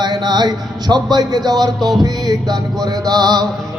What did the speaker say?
নাই, সবাইকে যাওয়ার তৌফিক দান করে দাও।